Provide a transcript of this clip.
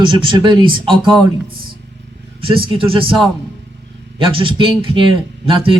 Którzy przybyli z okolic, wszystkich, którzy są. Jakżeż pięknie na tych.